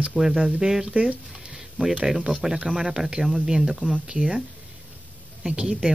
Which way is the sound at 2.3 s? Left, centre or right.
Centre.